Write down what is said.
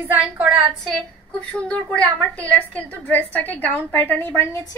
Design করা আছে খুব সুন্দর করে। আমার টেলার্স কিন্তু ড্রেসটাকে গাউন প্যাটার্নেই বানিয়েছে।